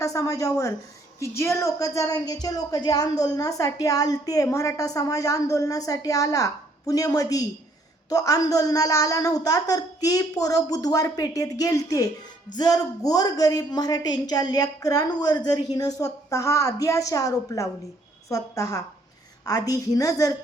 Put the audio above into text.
समाजावर की जे लोक जरांगेचे लोक जे आंदोलनासाठी आलते, मराठा समाज आंदोलनासाठी आला पुण्यामध्ये, तो आंदोलनाला आला नव्हता, तर ती पोरं बुधवार पेठेत गेलते. जर गोरगरीब मराठ्यांच्या लेकरांवर जर हिनं स्वतः आधी असे आरोप लावले, स्वतः आधी हिनं जर.